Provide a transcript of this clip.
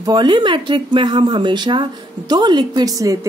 Volumetric में हम हमेशा दो लिक्विड्स लेते।